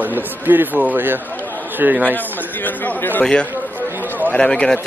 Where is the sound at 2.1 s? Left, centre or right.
Left.